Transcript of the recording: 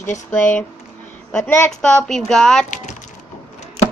Display. But next up, we've got